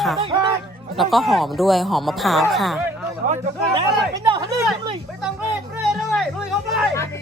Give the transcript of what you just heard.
ค่ะ แล้วก็หอมด้วยหอมมะพร้าวค่ะ ไม่ต้องรีบเรื่อยๆลุยเข้าไป